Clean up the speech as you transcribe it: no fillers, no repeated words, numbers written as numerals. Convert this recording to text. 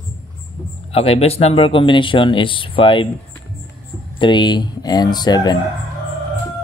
Okay, best number combination is 5, 3, and 7.